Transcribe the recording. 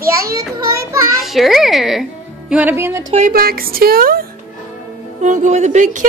Be in the toy box? Sure. You want to be in the toy box too? We'll go with a big kiss.